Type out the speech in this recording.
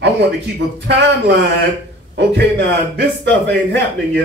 I want to keep a timeline. Okay, now this stuff ain't happening yet.